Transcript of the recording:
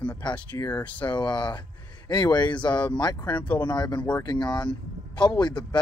In the past year. So anyways, Mike Cranfield and I have been working on probably the